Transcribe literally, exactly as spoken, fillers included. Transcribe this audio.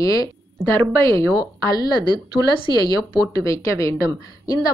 தர்பையையோ அல்லது துளசியையோ போட்டு வைக்க வேண்டும். இந்த.